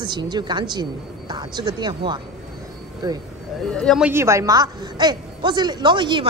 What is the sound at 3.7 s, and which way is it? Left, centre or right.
A woman's voice, centre.